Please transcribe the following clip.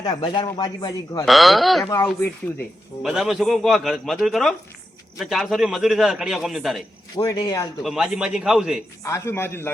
બજારમાં માજી માજી ખવા, એમાં આવું પેટ થયું છે. બજારમાં શું કહું, મજૂરી કરો એટલે 400 રૂપિયા મજૂરી થાય કડિયા કોમ તારે. કોઈ નહીં હાલતું. પણ માજી માજી ખાવું છે. આ શું માજી?